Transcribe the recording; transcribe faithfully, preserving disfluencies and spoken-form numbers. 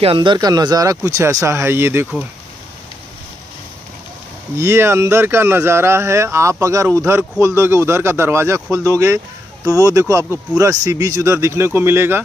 के अंदर का नज़ारा कुछ ऐसा है, ये देखो, ये अंदर का नज़ारा है। आप अगर उधर खोल दोगे, उधर का दरवाज़ा खोल दोगे तो वो देखो आपको पूरा सी बीच उधर दिखने को मिलेगा।